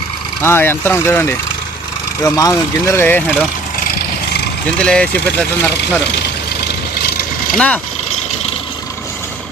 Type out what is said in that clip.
యంత్రం చూడండి, ఇక మా గింజలుగా వేసినాడు. గింజలు వేసి పెద్ద నరుకుతున్నారు అన్నా.